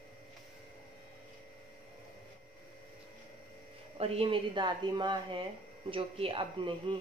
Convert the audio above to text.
और ये मेरी दादी माँ है जो कि अब नहीं।